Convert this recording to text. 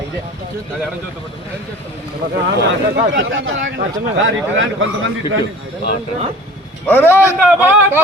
జిందాబాద్.